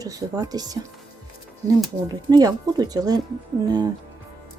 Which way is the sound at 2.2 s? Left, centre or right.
Centre.